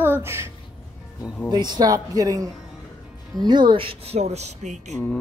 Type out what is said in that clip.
Church, they stopped getting nourished, so to speak.